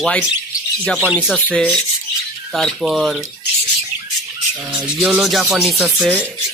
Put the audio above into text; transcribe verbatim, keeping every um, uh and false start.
White Japanese আছে, তারপর yellow Japanese আছে।